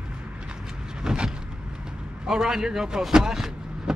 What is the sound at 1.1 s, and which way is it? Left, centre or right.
Vehicle, centre.